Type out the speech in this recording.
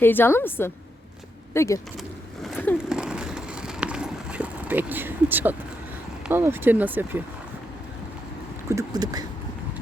Heyecanlı mısın? De gel. Köpek. Çat. Allah kendi nasıl yapıyor. Guduk guduk.